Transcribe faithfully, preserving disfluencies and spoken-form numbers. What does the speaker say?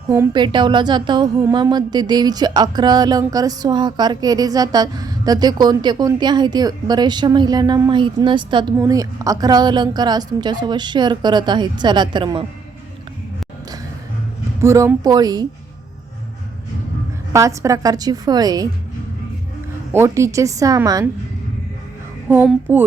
Home पेटवला जातो. होमामध्ये देवीचे अकरा अलंकार स्वाहाकार केले जातात. तर ते कोणते कोणते आहे ते बऱ्याचशा महिलांना माहीत नसतात, म्हणून अकरा अलंकार आज तुमच्यासोबत शेअर करत आहे. चला तर मग, पुरणपोळी, पाच प्रकारची फळे, ओटीचे सामान, होमपूड.